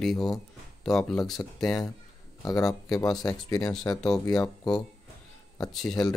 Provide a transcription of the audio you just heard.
हो तो आप लग सकते हैं। अगर आपके पास एक्सपीरियंस है तो भी आपको अच्छी सैलरी।